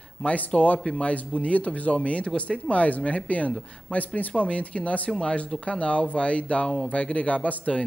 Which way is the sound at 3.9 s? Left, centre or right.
Left.